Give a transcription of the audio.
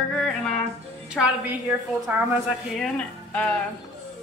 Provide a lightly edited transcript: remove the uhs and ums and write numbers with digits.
And I try to be here full time as I can.